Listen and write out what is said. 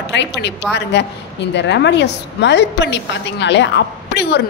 Try பண்ணி பாருங்கள். இந்த ரெமடியை ஸ்மெல் பண்ணி பார்த்தீங்கனாலே அப்படி ஒரு